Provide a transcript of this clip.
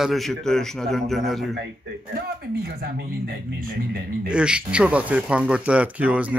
Erősítő is nagyon gyönyörű. De igazából mindegy. És csodaszép hangot lehet kihozni.